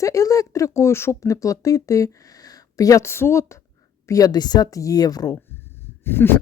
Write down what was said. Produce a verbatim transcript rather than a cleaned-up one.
Електрикою, щоб не платити п'ятсот п'ятдесят євро.